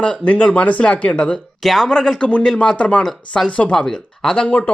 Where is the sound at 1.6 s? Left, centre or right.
Centre.